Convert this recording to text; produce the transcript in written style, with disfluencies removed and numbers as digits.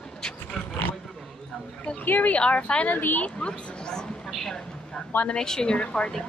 So here we are, finally. Oops. Want to make sure you're recording.